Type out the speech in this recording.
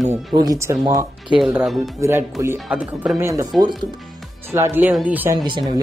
Rohit Sharma, KL ராகுல், விராட் கோலி, அதுக்கப்புறமே அந்த ஃபோர்த் ஸ்லாட்லேயே வந்து இஷான் கிஷனை.